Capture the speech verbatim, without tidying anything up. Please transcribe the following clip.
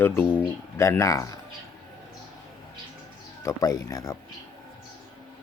เราดูด้านหน้า ต่อไปนะครับ